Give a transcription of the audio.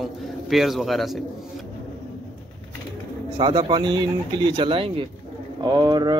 हूँ पेयर्स वगैरह से। सादा पानी इनके लिए चलाएंगे और।